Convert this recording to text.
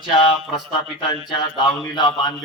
प्रस्थापितांच्या दावणीला बांधले.